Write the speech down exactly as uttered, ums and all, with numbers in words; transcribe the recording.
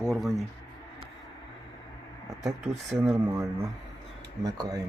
Порвані. А так тут все нормально. Вмикаємо.